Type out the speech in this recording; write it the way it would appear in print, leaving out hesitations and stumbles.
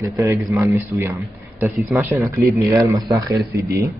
לפרק זמן מסוים. את הסיסמה שנקליד נראה על מסך LCD.